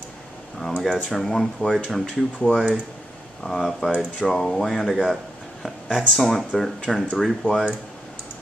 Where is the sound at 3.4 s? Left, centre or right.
Centre.